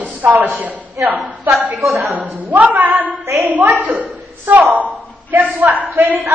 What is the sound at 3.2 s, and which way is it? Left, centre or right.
Speech, right.